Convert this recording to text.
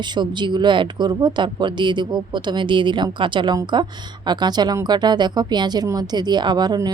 সবজিগুলো অ্যাড করব। তারপর দিয়ে দেবো, প্রথমে দিয়ে দিলাম কাঁচা লঙ্কা। আর কাঁচা লঙ্কাটা দেখো পেঁয়াজের মধ্যে দিয়ে আবারও।